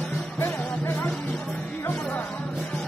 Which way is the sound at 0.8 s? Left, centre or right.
Left.